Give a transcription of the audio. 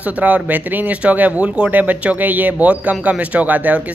सुथरा और बेहतरीन स्टॉक है। वूल कोट है बच्चों के, ये बहुत कम कम स्टॉक आता है। और।